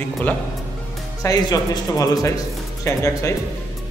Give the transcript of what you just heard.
খোলা। সাইজ যথেষ্ট ভালো size, standard size.